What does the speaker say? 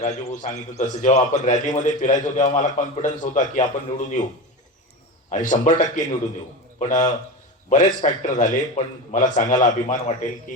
राजूभाऊ सांगितलं तसं जेव्हा आपण रॅलीमध्ये फिरायचो तेव्हा मला कॉन्फिडन्स होता की आपण निवडून येऊ आणि 100% निवडून येऊ. पण बरेच फॅक्टर झाले, पण मला सांगायला अभिमान वाटेल की.